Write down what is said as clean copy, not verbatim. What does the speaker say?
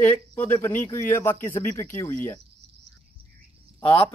एक पौधे पर नहीं की हुई है, बाकी सभी पे की हुई है। आप।